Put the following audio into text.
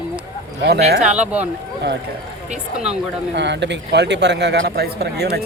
బాగున్నాయా? చాలా బాగున్నాయి. ఓకే. తీసుకున్నాం కూడా మేము. అంటే మీకు క్వాలిటీ పరంగా కానీ ప్రైస్ పరంగా ఏమి నచ్చింది?